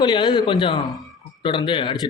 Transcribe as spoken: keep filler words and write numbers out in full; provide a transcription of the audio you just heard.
கோலியாவது கொஞ்சம் தொடர்ந்து அடிச்சு.